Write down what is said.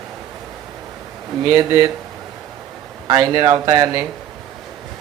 মেয়েদের আইনের আওতায় আনে।